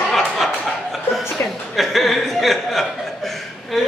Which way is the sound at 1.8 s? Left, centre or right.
Centre.